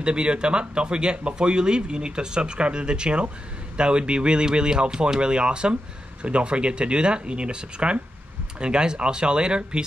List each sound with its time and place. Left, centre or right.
0.0 s speech: right